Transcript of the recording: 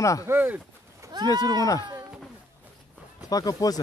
Mâna. Țineți unul mâna. Să facă poză.